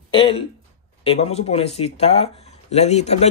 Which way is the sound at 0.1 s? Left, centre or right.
Centre.